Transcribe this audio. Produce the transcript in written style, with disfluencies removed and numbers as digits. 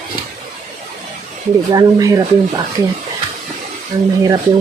Hindi gaanong mahirap yung paakyat. Ang mahirap yung